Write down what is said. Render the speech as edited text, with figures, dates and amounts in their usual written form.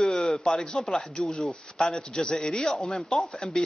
Par exemple راح تجوزوا في قناة الجزائرية و même temps في MB.